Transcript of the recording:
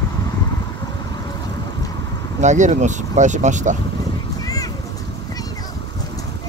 投げるの失敗しました。